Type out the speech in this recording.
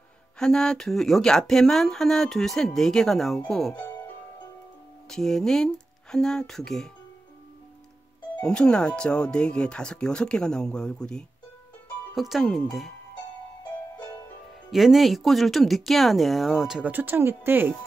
하나, 둘, 여기 앞에만 하나, 둘, 셋, 네 개가 나오고 뒤에는 하나, 두 개. 엄청 나왔죠. 네 개, 다섯 개, 여섯 개가 나온 거예요, 얼굴이. 흑장미인데. 얘는 잎꽂이를 좀 늦게 하네요. 제가 초창기 때.